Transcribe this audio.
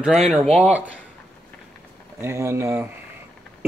Drain her wok, and